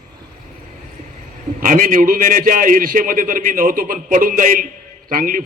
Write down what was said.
आम्ही निवडून येण्याच्या ईर्षेमध्ये तर मी नव्हतो, पण पडून जाईल चांगली.